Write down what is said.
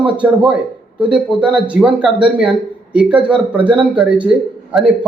મચ્છર હોય તો તે પોતાના જીવનકાળ દરમિયાન એક જ વાર પ્રજનન કરે છે અને.